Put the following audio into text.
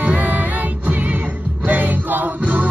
Vem com